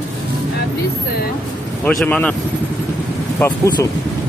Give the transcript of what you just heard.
В общем, она по вкусу.